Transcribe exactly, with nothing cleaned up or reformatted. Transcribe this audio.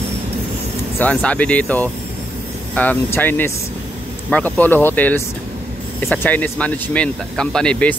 So ang sabi dito, um, Chinese Marco Polo Hotels is a Chinese management company based.